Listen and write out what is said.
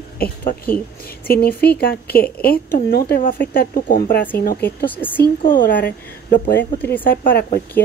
Esto aquí significa que esto no te va a afectar tu compra, sino que estos $5 lo puedes utilizar para cualquier